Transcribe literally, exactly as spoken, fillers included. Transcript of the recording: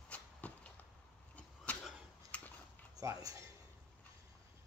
Five.